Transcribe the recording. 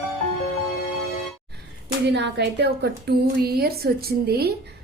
ఇది నాకైతే ఒక 2 ఇయర్స్ వచ్చింది.